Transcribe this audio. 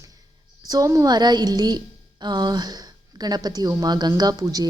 ಸೋಮವಾರ ಇಲ್ಲಿ ಗಣಪತಿ ಹೋಮ, ಗಂಗಾ ಪೂಜೆ.